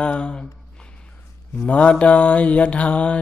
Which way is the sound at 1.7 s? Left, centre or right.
Left.